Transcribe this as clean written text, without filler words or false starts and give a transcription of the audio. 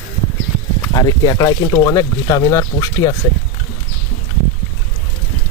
আর এই কাঁকড়ায় কিন্তু অনেক ভিটামিন আর পুষ্টি আছে।